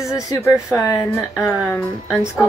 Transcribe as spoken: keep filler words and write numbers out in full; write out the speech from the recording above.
This is a super fun um, Unschool.